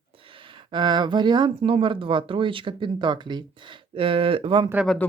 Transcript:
Варіант номер два, троєчка пентаклей. Вам треба.